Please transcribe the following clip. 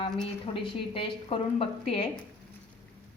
मी थोडीशी टेस्ट करून बघते.